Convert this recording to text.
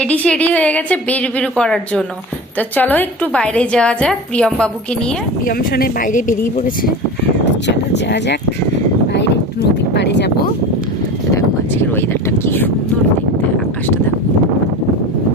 Ready সেডি হয়ে গেছে বেরু বেরু করার জন্য। তো চলো একটু বাইরে যাওয়া যাক প্রিয়ম বাবুকে নিয়ে। প্রিয়ম সনে বাইরে বেরিয়ে পড়েছে, তো চলো যাওয়া যাক বাইরে, একটু নদীর পাড়ে যাব। তো দেখো আজকের ওয়েদারটা কি সুন্দর দেখতে, আকাশটা দেখো।